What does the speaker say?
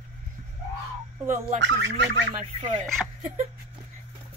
Little Lucky's nibbling my foot.